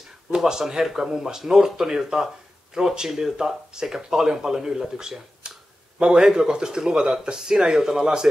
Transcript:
Luvassa on herkkuja muun muassa Nortonilta, Rothschildilta sekä paljon paljon yllätyksiä. Mä voin henkilökohtaisesti luvata, että sinä iltana lasi.